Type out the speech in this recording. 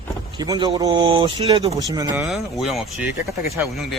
기본적으로 실내도 보시면은 오염 없이 깨끗하게 잘 운영되어.